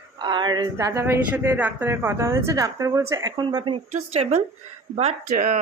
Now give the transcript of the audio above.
আর দাদাভাইয়ের সাথে ডাক্তারের কথা হয়েছে, ডাক্তার বলেছে এখন বাপিন একটু স্টেবল, বাট।